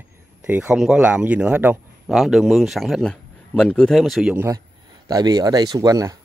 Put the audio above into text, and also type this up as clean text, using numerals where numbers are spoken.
Thì không có làm gì nữa hết đâu. Đó, đường mương sẵn hết nè, mình cứ thế mà sử dụng thôi. Tại vì ở đây xung quanh nè.